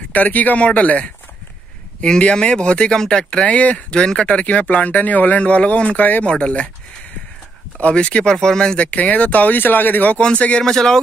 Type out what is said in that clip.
Turkey का model है। India में बहुत ही कम ट्रैक्टर हैं ये, जो इनका टर्की में प्लांट है न्यू हॉलैंड वालों का, उनका ये मॉडल है। अब इसकी परफॉर्मेंस देखेंगे तो ताऊ जी चला के दिखाओ, कौन से गियर में चलाओगे?